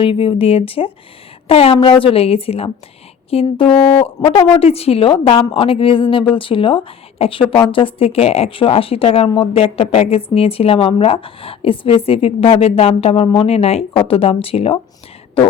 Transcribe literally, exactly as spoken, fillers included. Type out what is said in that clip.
Review দিয়েছে, তাই আমরাও চলে গেছিলাম। কিন্তু মোটামুটি ছিল, দাম অনেক রিজনেবল ছিল। একশো পঞ্চাশ থেকে একশো আশি টাকার মধ্যে একটা প্যাকেজ নিয়েছিলাম আমরা। স্পেসিফিকভাবে দামটা আমার মনে নাই কত দাম ছিল। তো।